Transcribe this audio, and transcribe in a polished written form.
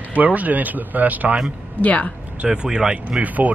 We're also doing this for the first time. Yeah. So if we like move forward.